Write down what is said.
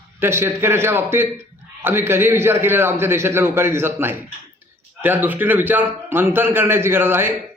त्या शेतकऱ्याच्या बाबतीत आम्ही कधीही विचार केलेला आमच्या देशातल्या लोकांनी दिसत नाही. त्या दृष्टीने विचार मंथन करण्याची गरज आहे.